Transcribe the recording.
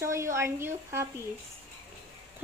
Show you our new puppies.